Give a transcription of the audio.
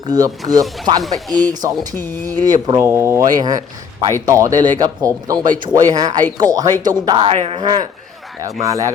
เกือบเกือบฟันไปอีก 2 ทีเรียบร้อยฮะ ไปต่อได้เลยครับผมต้องไปช่วยฮะไอโกะให้จงได้นะฮะ แล้วมาแล้ว